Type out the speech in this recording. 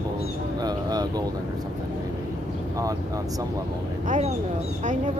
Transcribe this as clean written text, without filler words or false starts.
Golden or something, maybe. On some level, maybe. I don't know. I never.